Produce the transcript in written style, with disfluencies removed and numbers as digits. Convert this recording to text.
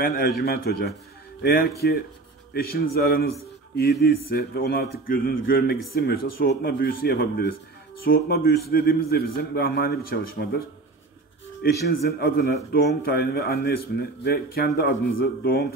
Ben Ercüment Hoca. Eğer ki eşinizle aranız iyi değilse ve onu artık gözünüz görmek istemiyorsa soğutma büyüsü yapabiliriz. Soğutma büyüsü dediğimizde bizim rahmani bir çalışmadır. Eşinizin adını, doğum tarihini ve anne ismini ve kendi adınızı, doğum